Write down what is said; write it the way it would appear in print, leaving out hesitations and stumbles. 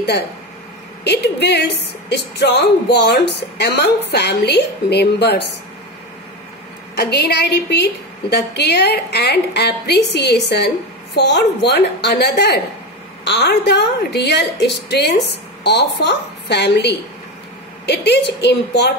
It builds strong bonds among family members. Again I repeat, the care and appreciation for one another are the real strengths of a family. It is important.